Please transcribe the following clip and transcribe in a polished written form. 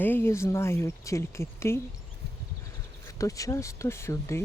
Неї знають тільки ті, хто часто сюди.